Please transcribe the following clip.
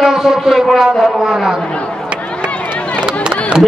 सबसे बड़ा धनवान आदमी।